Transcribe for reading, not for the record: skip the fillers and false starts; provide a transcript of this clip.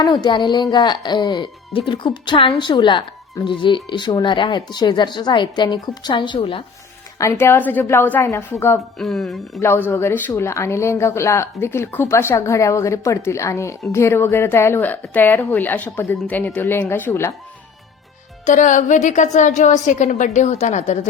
होते आणि लेहंगा देखील खूप छान शिवला. म्हणजे जे शिवणारे आहेत, शेजारचेच आहेत, त्यांनी खूप छान शिवला. आणि त्यावरचं जे ब्लाऊज आहे ना, फुगा ब्लाऊज वगैरे शिवला आणि लेहंगाला देखील खूप अशा घड्या वगैरे पडतील आणि घेर वगैरे तयार होईल अशा पद्धतीने त्यांनी तो लेहंगा शिवला. तर वेदिकाचा जेव्हा सेकंड बर्थडे होता ना, तर.